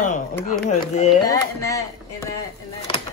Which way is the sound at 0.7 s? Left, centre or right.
Left.